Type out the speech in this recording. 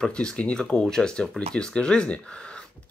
практически никакого участия в политической жизни.